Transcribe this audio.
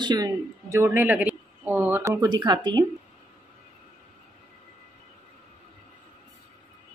जोड़ने लग रही और उनको दिखाती हूँ।